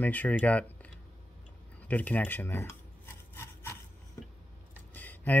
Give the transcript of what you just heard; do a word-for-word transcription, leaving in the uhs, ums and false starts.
Make sure you got good connection there. Now you